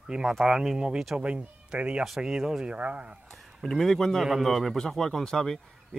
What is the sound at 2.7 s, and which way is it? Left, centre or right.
Speech, right.